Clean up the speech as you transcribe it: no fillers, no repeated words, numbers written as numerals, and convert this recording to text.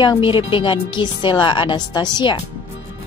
Yang mirip dengan Gisella Anastasia.